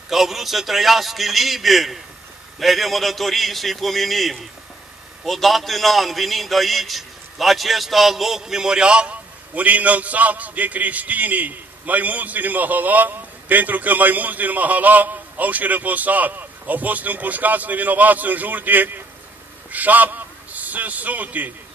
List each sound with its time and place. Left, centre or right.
0.1 s a man's voice: centre; by 21.5 s right